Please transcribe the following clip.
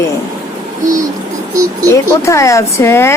এ কোথায় আছে?